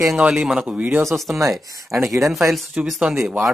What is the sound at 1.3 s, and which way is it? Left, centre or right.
Speech, right.